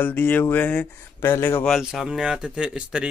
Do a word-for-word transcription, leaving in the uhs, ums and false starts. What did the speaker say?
दिए हुए हैं। पहले का बाल सामने आते थे इस तरीके।